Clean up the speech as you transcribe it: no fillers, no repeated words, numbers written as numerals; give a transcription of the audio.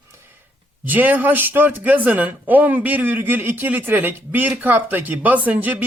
CH4 gazının 11,2 litrelik bir kaptaki basıncı.